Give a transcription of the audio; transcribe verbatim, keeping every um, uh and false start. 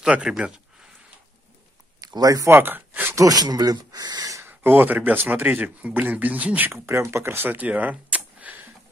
Так, ребят. Лайфхак. Точно, блин. Вот, ребят, смотрите. Блин, бензинчик прям по красоте, а.